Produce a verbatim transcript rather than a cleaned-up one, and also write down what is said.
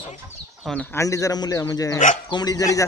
हो ना, अंडी जरा मुले म्हणजे कोंबडी जरी जास्त.